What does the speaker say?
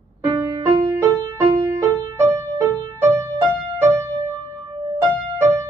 (no speech)